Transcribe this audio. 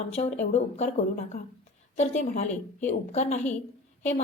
आमच्यावर एवढं उपकार करू नका. तर ते म्हणाले, हे उपकार नाहीत, हे.